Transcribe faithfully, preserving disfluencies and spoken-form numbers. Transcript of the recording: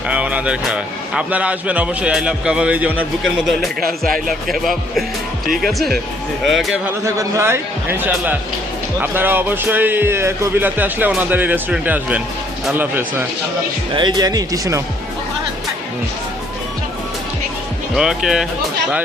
হ্যাঁ, ওনাদের খাবার। আপনারা আসবেন অবশ্যই। I love কাবাব, এই যে ওনার বুকের মধ্যে লেখা আছে I love kebab. ঠিক আছে, ওকে, ভালো থাকবেন ভাই, ইনশাআল্লাহ। আপনারা অবশ্যই কবিলাতে আসলে ওনাদের এই রেস্টুরেন্টে আসবেন। আল্লাহ হাফেজ। হ্যাঁ, এই যে আনি টিস্যু নাও। Okay, by.